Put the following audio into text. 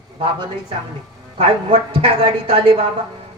बाबा लई चांगले, काय मोठ्या गाडीत आले बाबा.